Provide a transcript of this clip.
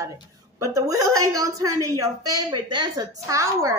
But the wheel ain't gonna turn in your favor. There's a tower.